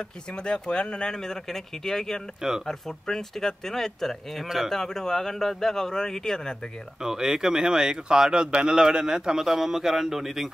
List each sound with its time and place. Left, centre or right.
0.3 s speech: centre
7.0 s speech: centre